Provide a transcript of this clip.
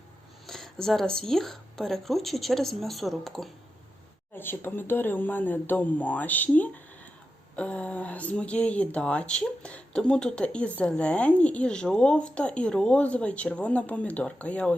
Зараз їх перекручу через м'ясорубку. Речі, помідори у мене домашні, з моєї дачі, тому тут і зелені, і жовта, і розова, і червона помідорка. Я ось